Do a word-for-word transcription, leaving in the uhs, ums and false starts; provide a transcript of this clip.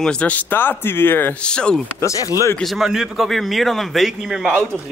Jongens, daar staat hij weer. Zo, dat is echt leuk. Zeg maar, nu heb ik alweer meer dan een week niet meer mijn auto gereden.